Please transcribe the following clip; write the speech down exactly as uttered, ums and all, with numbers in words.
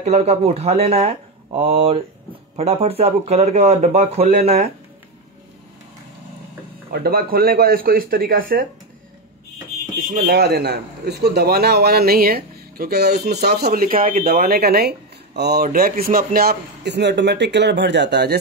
Colour को आपको उठा लेना है और फटाफट से आपको कलर का डब्बा खोल लेना है। और डब्बा खोलने के बाद इसको इस तरीका से इसमें लगा देना है। इसको दबाना वबाना नहीं है, क्योंकि अगर इसमें साफ साफ लिखा है कि दबाने का नहीं, और डायरेक्ट इसमें अपने आप इसमें ऑटोमेटिक कलर भर जाता है। जैसे।